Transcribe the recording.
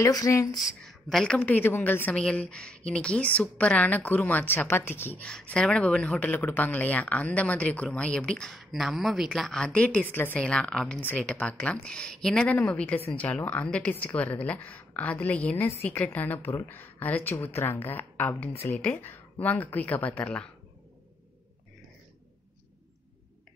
Hello friends, welcome to இது உங்கள் சமையல். இன்றைக்கி சூப்பரான குருமா சப்பாத்திக்கு சரவணபவன் ஹோட்டலில் கொடுப்பாங்க இல்லையா, அந்த மாதிரி குருமா எப்படி நம்ம வீட்டில் அதே டேஸ்ட்டில் செய்யலாம் அப்படின்னு சொல்லிட்டு பார்க்கலாம். என்னதான் நம்ம வீட்டில் செஞ்சாலும் அந்த டேஸ்ட்டுக்கு வர்றதில் அதில் என்ன சீக்ரெட்டான பொருள் அரைச்சி ஊற்றுறாங்க அப்படின்னு சொல்லிட்டு வாங்க குயிக்காக பார்த்துடலாம்.